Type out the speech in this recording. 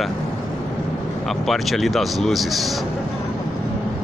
A parte ali das luzes.